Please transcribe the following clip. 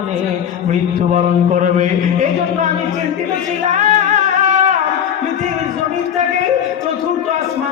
মৃত্যুবরণ করবে। এই জন্য আমি চিন্তিত ছিলাম, পৃথিবীর জমিন থেকে চতুর্থ আসমান।